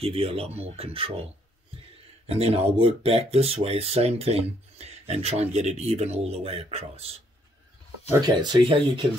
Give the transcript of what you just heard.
Give you a lot more control. And then I'll work back this way, same thing, and try and get it even all the way across. Okay, so here you can